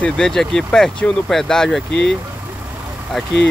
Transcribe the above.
Acidente aqui pertinho do pedágio aqui. Aqui